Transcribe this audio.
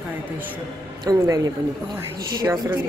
Какая-то еще. А ну дай мне понюхать. Ой, сейчас.